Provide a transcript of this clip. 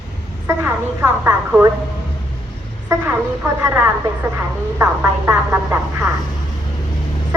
สถานีคลองตาคต สถานีโพธารามเป็นสถานีต่อไปตามลำดับค่ะ